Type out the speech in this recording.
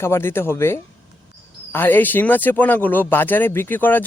খাবার দিতে হবে। আর এই শিং মাছের পোনাগুলো বাজারে বিক্রি করার।